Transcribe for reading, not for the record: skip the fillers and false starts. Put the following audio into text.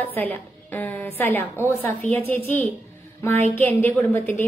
സലാം. ഓ സഫിയ ചേച്ചി, മായിക്ക് എന്റെ കുടുംബത്തിന്റെയും.